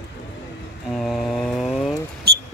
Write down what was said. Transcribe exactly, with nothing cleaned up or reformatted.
और।